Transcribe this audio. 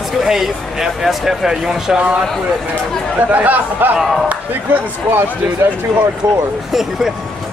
Hey, ask Cat Pat, you want a shot? I quit, man. He quit the squash, dude. That's too hardcore.